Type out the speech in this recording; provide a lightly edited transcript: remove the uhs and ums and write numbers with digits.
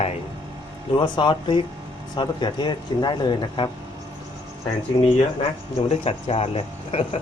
หรือว่าซอสพริกซอสมะเขือเทศกินได้เลยนะครับ แต่จริงๆมีเยอะนะยังไม่ได้จัดจานเลย